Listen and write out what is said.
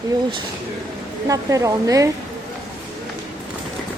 Już na perony.